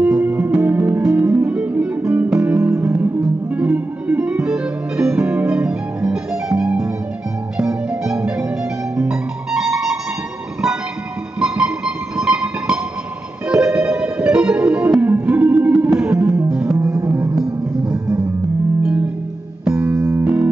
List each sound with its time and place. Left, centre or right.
0.0 s music: centre
1.1 s guitar: right
3.5 s music: centre
11.3 s music: centre
19.6 s music: centre